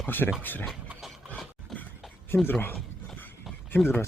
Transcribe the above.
확실해, 확실해. 힘들어. 힘들어.